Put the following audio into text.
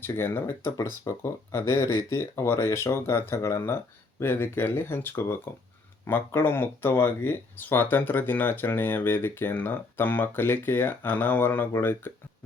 ಮೆಚ್ಚುಗೆಯನ್ನು ವ್ಯಕ್ತಪಡಿಸಬೇಕು. ಅದೇ ರೀತಿ ಅವರ ಯಶೋಗಾಥೆಗಳನ್ನು ವೇದಿಕೆಯಲ್ಲಿ ಹಂಚ್ಕೋಬೇಕು. ಮಕ್ಕಳು ಮುಕ್ತವಾಗಿ ಸ್ವಾತಂತ್ರ್ಯ ದಿನಾಚರಣೆಯ ವೇದಿಕೆಯನ್ನು ತಮ್ಮ ಕಲಿಕೆಯ ಅನಾವರಣಗೊಳಿಕ.